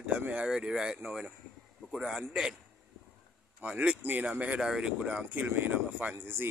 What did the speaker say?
Me already right now, you know. I could have dead. Man lick me in my head already, could have killed me in my fans, you see.